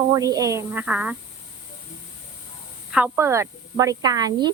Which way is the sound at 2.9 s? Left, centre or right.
Centre.